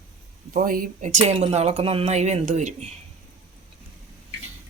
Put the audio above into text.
അപ്പോൾ ഈ ചേമ്പും താളൊക്കെ നന്നായി വെന്ത് വരും.